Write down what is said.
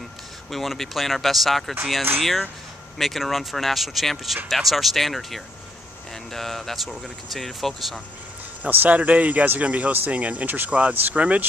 We want to be playing our best soccer at the end of the year, making a run for a national championship. That's our standard here, and that's what we're going to continue to focus on. Now Saturday, you guys are going to be hosting an Intersquad scrimmage.